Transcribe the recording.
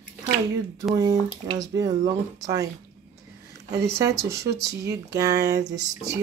How are you doing? It has been a long time. I decided to show to you guys the stew.